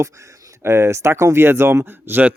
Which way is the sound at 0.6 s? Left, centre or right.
Right.